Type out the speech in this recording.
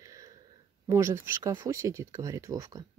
Может, в шкафу сидит, говорит Вовка.